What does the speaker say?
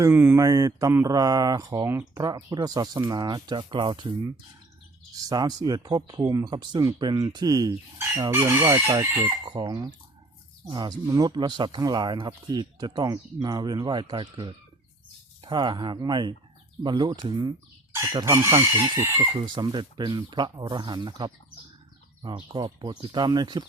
ซึ่งในตำราของพระพุทธศาสนาจะกล่าวถึง 31 ภพภูมิครับ ซึ่งเป็นที่เวียนว่ายตายเกิดของ มนุษย์และสัตว์ทั้งหลายนะครับ ที่จะต้องมาเวียนว่ายตายเกิด ถ้าหากไม่บรรลุถึงสัจธรรมขั้นสูงสุดก็คือสำเร็จเป็นพระอรหันต์นะครับ ก็โปรดติดตามในคลิป